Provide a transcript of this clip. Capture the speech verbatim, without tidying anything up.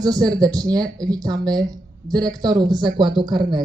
Bardzo serdecznie witamy dyrektorów Zakładu Karnego.